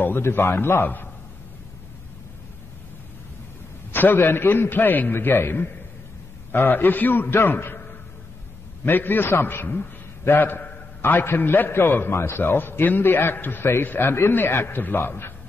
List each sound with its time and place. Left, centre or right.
0.0 s a man's voice: left
3.9 s a man's voice: left
8.8 s a man's voice: left